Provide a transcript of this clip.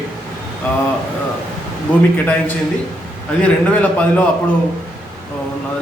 భూమి కేటాయించింది. అది 2010లో అప్పుడు.